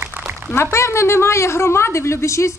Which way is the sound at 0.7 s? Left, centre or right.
Left.